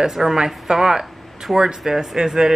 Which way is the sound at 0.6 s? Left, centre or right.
Right.